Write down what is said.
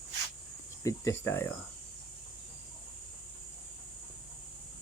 Speed test tayo.